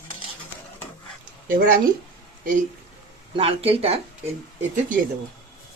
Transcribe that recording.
এবার আমি এই নারকেলটা এতে দিয়ে দেবো।